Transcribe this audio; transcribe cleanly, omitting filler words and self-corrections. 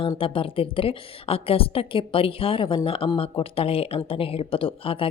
ಅಂತ ಬರೆದಿರ್ತಾರೆ, ಆ ಕಷ್ಟಕ್ಕೆ ಪರಿಹಾರವನ್ನು ಅಮ್ಮ ಕೊಡ್ತಾಳೆ ಅಂತಲೇ ಹೇಳ್ಬೋದು. ಹಾಗಾಗಿ.